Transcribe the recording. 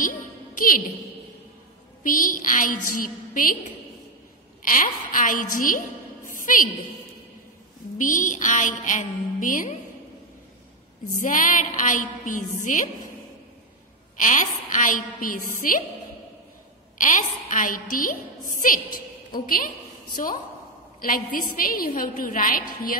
Kid, PIG pig, FIG fig, BIN bin, ZIP zip, SIP sip, SIT sit. Okay, so like this way you have to write here.